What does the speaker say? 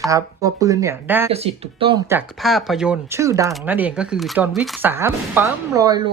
ครับตัวปืนเนี่ยได้ลิขสิทธิ์ถูกต้องจากภาพยนตร์ชื่อดังนั่นเองก็คือจอห์นวิก 3 ปั๊มรอยโล